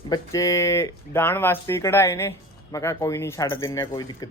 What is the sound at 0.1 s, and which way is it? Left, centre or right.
Speech, centre.